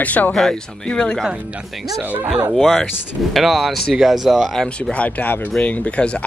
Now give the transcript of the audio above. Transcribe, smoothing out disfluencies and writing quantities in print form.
So hurt. You something. You really got me nothing. No, so you're the worst. In all honesty, you guys, though, I'm super hyped to have a ring because